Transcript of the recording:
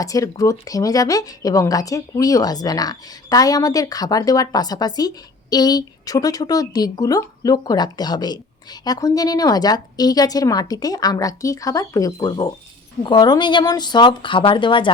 গাছের গ্রোথ থেমে যাবে এবং গাছের কুড়িও আসবে না। তাই আমাদের খাবার দেওয়ার পাশাপাশি এই ছোট ছোট দিকগুলো লক্ষ্য রাখতে হবে। এখন জেনে নেওয়া যাক এই গাছের মাটিতে আমরা কি খাবার প্রয়োগ করব। গরমে যেমন সব খাবার দেওয়া যায়।